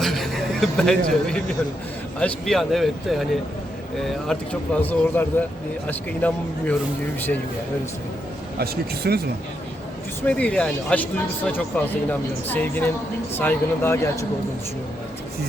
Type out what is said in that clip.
Bence bilmiyorum. Aşk bir an evet de hani artık çok fazla oralarda bir aşka inanmıyorum gibi bir şey gibi yani öyle söyleyeyim. Aşkı küsünüz mü? Küsme değil yani. Aşk duygusuna çok fazla inanmıyorum. Sevginin, saygının daha gerçek olduğunu düşünüyorum artık. Siz